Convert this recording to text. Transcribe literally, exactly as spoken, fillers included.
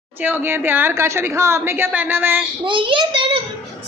बच्चे हो गए हैं तैयार। काशा दिखाओ आपने क्या पहना हुआ है? नहीं, ये मैंने।